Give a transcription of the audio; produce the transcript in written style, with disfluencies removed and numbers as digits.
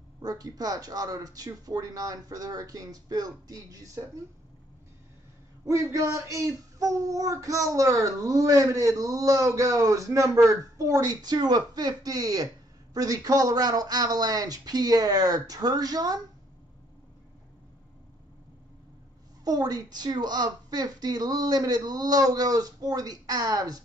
Rookie patch auto of 249 for the Hurricanes, Phil DiGiuseppe. We've got a four-color limited logos numbered 42 of 50 for the Colorado Avalanche, Pierre Turgeon. 42 of 50 limited logos for the Avs,